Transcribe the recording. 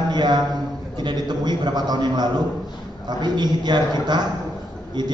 Yang tidak ditemui berapa tahun yang lalu, tapi ini ikhtiar kita.